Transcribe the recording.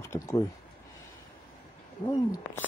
Такой. Ну,